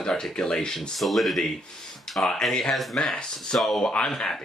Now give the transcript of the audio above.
Articulation, solidity, and he has the mass, so I'm happy.